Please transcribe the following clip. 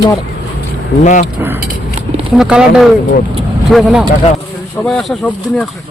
তোমার না। তোমার কালারটা ঠিক আছে না? সবাই আসে, সব দিনই আসে।